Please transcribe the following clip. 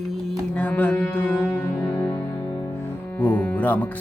Deenabandhu. Oh Ramakrishna.